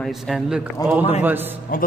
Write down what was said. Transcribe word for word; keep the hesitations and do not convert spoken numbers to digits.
And look, all of us. On the